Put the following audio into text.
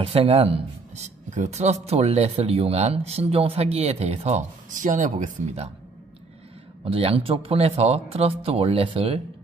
발생한 그 트러스트 월렛을 이용한 신종 사기에 대해서 시연해 보겠습니다. 먼저 양쪽 폰에서 트러스트 월렛을